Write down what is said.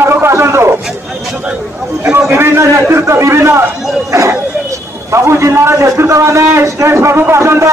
ଆଗକୁ ଆସନ୍ତୁ ଏବଂ ବିଭିନ୍ନ ନେତୃତ୍ୱ, ବିଭିନ୍ନ ସବୁ ଜିଲ୍ଲାର ନେତୃତ୍ୱ ମାନେ ଷ୍ଟେଜ ପାଖକୁ ଆସନ୍ତୁ।